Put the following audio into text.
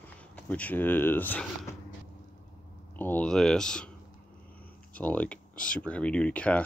which is all this. It's all like super heavy duty cast